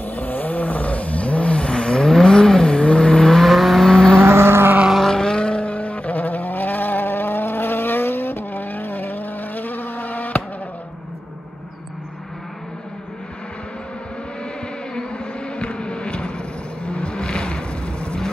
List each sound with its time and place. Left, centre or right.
0.0 s vehicle: left; by 4.2 s centre
4.2 s vehicle: right
4.9 s vehicle: centre; by 10.4 s left
15.0 s bee: centre
16.8 s vehicle: centre